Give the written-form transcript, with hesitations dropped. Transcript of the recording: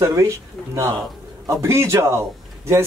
सर्वेश, ना, अभी जाओ। जैसे।